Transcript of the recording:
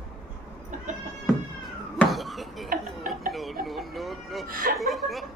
No, no, no, no.